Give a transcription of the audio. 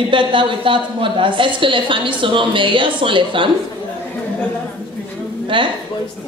Better without mothers? Est-ce que les familles seront meilleures sans les femmes? Eh?